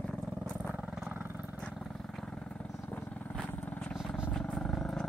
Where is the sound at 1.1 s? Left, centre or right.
Right.